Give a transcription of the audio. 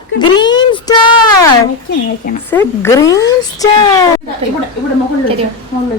Green star, green star. ഇവിടെ മുകളിൽ.